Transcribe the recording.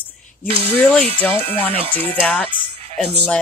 You really don't want to do that unless